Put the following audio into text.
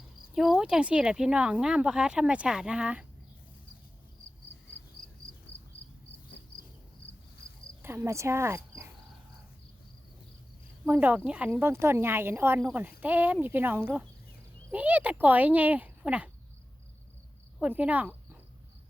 อยู่จังซี่แหละพี่น้องงามปะคะธรรมชาตินะคะ ธรรมชาติ เบิ่งดอกนี่อันเบิ่งต้นหญ้าเอ็นอ่อนนู่นเต็มอยู่พี่น้องดู มีแต่ก่อยไงพุ่นน่ะ พุ่นพี่น้อง